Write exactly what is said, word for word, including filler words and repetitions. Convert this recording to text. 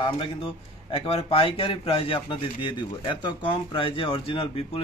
আমরা কিন্তু একেবারে পাইকারি প্রাইজে আপনাদের দিয়ে দিব। এত কম প্রাইজে অরিজিনাল বিপুল।